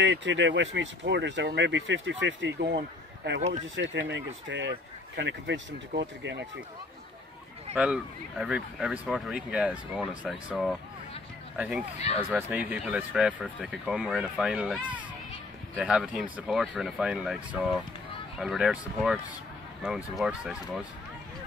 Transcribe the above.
To the Westmeath supporters that were maybe 50-50 going, what would you say to them, Aengus, to kind of convince them to go to the game next week? Well, every supporter we can get is a bonus, like, so I think as Westmeath people it's great for if they could come. We're in a final, they have a team to support for in a final, like, so well, we're there to support, Mountain supporters, I suppose.